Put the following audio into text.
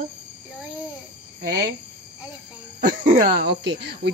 Lion. ഏ? Elephant. ആ, okay.